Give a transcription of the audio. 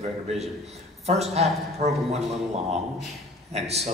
Greater Vision. First half of the program went a little long, and so